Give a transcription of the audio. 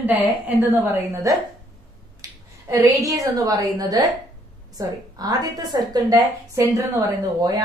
എന്തെന്ന് പറയുന്നത് റേഡിയസ് എന്ന് പറയുന്നത്, സോറി, ആദ്യത്തെ സർക്കിളിന്റെ സെന്റർ എന്ന് പറയുന്നത് O.